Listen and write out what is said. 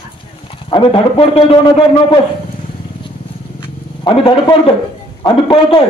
आम्ही धडपडतोय 2009 पासून, आम्ही धडपडतोय, आम्ही पळतोय.